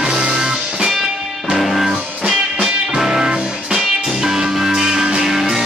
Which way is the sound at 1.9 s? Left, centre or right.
Centre.